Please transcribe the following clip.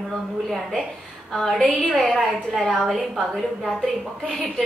ഒന്നുമില്ലാണ്ട് daily wear ആയിട്ടുള്ള രാവിലെയും പകലും രാത്രിയും ഒക്കെ.